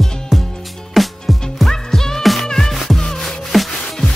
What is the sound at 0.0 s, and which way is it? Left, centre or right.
Music, centre.